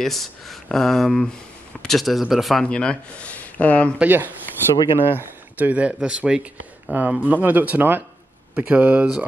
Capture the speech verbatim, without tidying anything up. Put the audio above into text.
S, um, just as a bit of fun, you know. Um, but yeah, so we're gonna do that this week. Um, I'm not gonna do it tonight because